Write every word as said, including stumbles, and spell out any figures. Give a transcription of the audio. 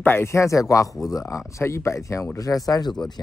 百天才刮胡子啊，才一百天，我这才三十多天。